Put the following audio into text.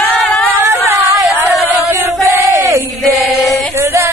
I love you, baby.